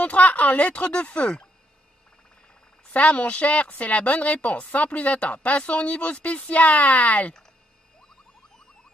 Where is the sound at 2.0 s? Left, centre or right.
Centre.